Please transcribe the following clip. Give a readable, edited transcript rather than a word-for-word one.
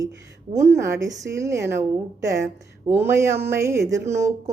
உன் அடிசில் என ஊட்ட உமையம்மை எதிர்நோக்கும்.